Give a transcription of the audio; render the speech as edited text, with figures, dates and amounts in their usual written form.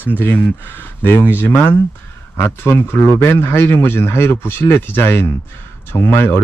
말씀드린 내용이지만 아트원 글로밴 하이리무진 하이루프 실내 디자인 정말.